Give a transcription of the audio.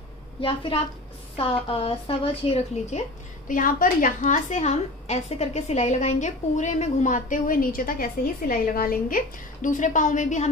या फिर आप 6.25 रख लीजिए। तो यहाँ पर यहाँ से हम ऐसे करके सिलाई लगाएंगे, पूरे में घुमाते हुए नीचे तक ऐसे ही सिलाई लगा लेंगे। दूसरे पाँव में भी हम।